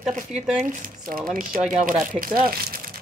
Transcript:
Up a few things, so let me show y'all what I picked up.